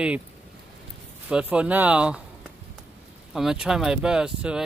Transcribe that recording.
But for now, I'm gonna try my best to